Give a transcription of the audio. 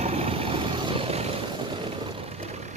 (no speech)